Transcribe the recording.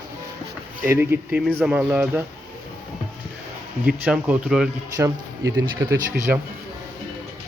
Eve gittiğimiz zamanlarda gideceğim, kontrol gideceğim. 7. kata çıkacağım.